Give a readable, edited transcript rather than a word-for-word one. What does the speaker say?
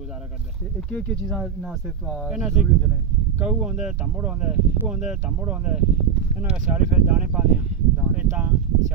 गुजारा करदा। ते केह् केह् चीज़ां इन्हां आस्तै ज़रूरी होंदियां ने? कऊ होंदा, तम्बड़ होंदा, होंदा, तम्बड़ होंदा। इन्हां सियाले फिर दाने पाने आं। एह् तां।